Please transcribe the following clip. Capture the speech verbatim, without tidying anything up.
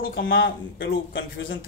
થોડુંક આમાં પેલું કન્ફ્યુઝન.